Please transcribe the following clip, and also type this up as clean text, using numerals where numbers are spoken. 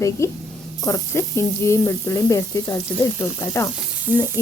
കുറച്ച് ഇഞ്ചിയും വെളുത്തുള്ളിയും പേസ്റ്റ് ചതച്ചത് ഇട്ട് കൊടുക്കാം കേട്ടോ.